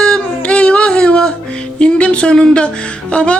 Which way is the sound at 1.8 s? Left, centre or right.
Left.